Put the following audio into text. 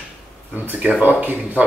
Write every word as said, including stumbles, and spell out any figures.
them together, keeping your